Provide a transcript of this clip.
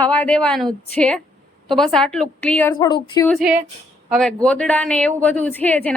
થવા દેવાનું જ છે. તો બસ આટલું ક્લિયર થોડુંક થયું છે. હવે ગોદડાને એવું બધું છે જેના.